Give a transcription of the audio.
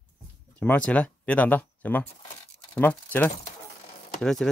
小猫起来，别挡道！小猫，小猫起来，起来，起来。